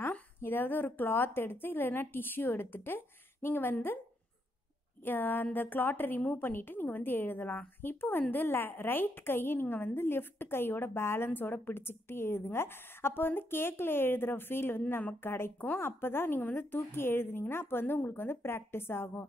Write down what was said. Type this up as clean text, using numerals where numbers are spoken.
ஏதாவது ஒரு கிளாத் எடுத்து இல்லைன்னா டிஷ்யூ எடுத்துகிட்டு நீங்கள் வந்து அந்த கிளாத்தை ரிமூவ் பண்ணிவிட்டு நீங்கள் வந்து எழுதலாம். இப்போ வந்து ரைட் கையை நீங்கள் வந்து லெஃப்ட் கையோட பேலன்ஸோட பிடிச்சிக்கிட்டு எழுதுங்க. அப்போ வந்து கேக்கில் எழுதுகிற ஃபீல் வந்து நமக்கு கிடைக்கும். அப்போ தான் நீங்கள் வந்து தூக்கி எழுதுனீங்கன்னா அப்போ வந்து உங்களுக்கு வந்து ப்ராக்டிஸ் ஆகும்.